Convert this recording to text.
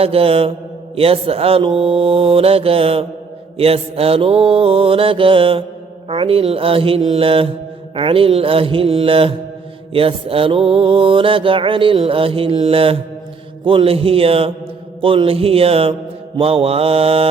يسألونك يسألونك عن الأهلة عن الأهلة يسألونك عن الأهلة قل هي قل هي.